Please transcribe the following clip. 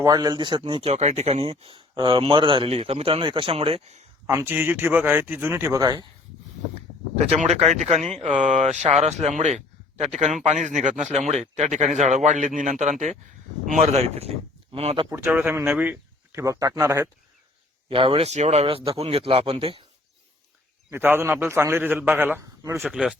वाढलेलं दिसत नाही किंवा काही ठिकाणी मर झालेली आहे. तर मित्रांनो, हे कशामुळे? आमची ही जी ठिबक आहे ती जुनी ठिबक आहे, त्याच्यामुळे काही ठिकाणी क्षार असल्यामुळे त्या ठिकाणी पाणीच निघत नसल्यामुळे त्या ठिकाणी झाडं वाढलीच नाही, नंतर आणि ते मर झाली तिथली. म्हणून आता पुढच्या वेळेस आम्ही नवी ठिबक टाकणार आहेत. यावेळेस एवढा वेळेस धकून घेतला आपण ते, इथं अजून आपल्याला चांगले रिझल्ट बघायला मिळू शकले असते.